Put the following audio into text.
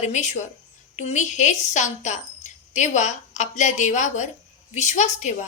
परमेश्वर, तुम्ही हेच सांगता तेव्हा आपल्या देवावर विश्वास ठेवा.